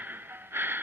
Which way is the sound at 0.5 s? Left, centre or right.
Right.